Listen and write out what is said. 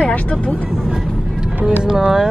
А что тут? Не знаю.